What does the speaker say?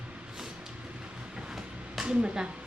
อิ่มแล้วจ้ะ